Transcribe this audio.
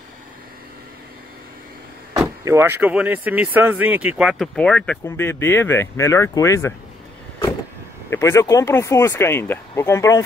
Eu acho que eu vou nesse Nissanzinho aqui, quatro portas, com bebê, velho. Melhor coisa. Depois eu compro um Fusca ainda. Vou comprar um